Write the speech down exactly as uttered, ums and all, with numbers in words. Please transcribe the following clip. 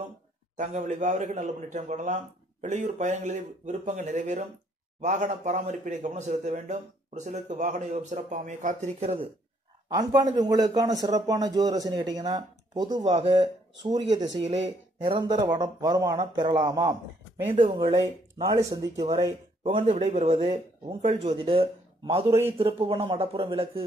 தங்கம் விலை வியாபாரிகள் நல்ல முன்னேற்றம் காணலாம். வெளியூர் பயணங்களில் விருப்பங்கள் நிறைவேறும். வாகன பராமரிப்பிலே கவனம் செலுத்த வேண்டும். ஒரு சிலருக்கு வாகன யோகம் சிறப்பாக காத்திருக்கிறது. அன்பானது உங்களுக்கான சிறப்பான ஜோதிடரசனை கேட்டீங்கன்னா, பொதுவாக சூரிய திசையிலே நிரந்தர வருமானம் பெறலாமாம். மீண்டும் உங்களை நாளை சந்திக்கும் வரை உகந்து விடைபெறுவது உங்கள் ஜோதிடர் மதுரை திருப்புவனம் மடப்புரம் விளக்கு.